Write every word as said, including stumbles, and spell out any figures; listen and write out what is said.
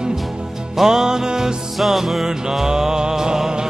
On a summer night.